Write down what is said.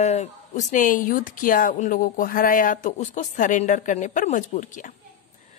उसने युद्ध किया, उन लोगों को हराया, तो उसको सरेंडर करने पर मजबूर किया।